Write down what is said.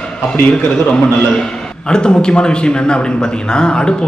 அப்படி இருக்கிறது ரொம்ப நல்லது. அடுத்த முக்கியமான விஷயம் என்ன அப்படின்னு பார்த்தீங்கன்னா, அடுப்பு.